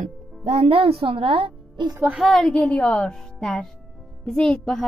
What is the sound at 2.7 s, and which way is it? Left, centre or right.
Speech, left.